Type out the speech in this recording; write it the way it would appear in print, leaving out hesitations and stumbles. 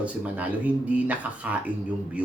Chelsea Manalo, hindi nakakain yung